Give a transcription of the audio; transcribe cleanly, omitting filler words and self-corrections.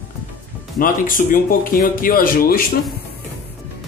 Notem que subiu um pouquinho aqui, eu ajusto.